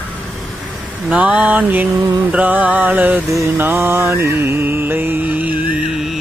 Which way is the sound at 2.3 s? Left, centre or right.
Centre.